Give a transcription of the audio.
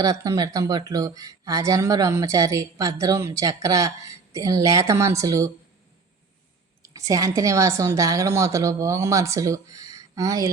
రత్నం మిడతంభట్లు, ఆజన్మ బ్రహ్మచారి, భద్రం, చక్ర, లేత మనసులు, శాంతి నివాసం, దాగడుమూతలు, భోగ మనసులు.